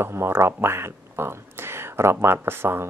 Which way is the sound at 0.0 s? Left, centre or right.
Right.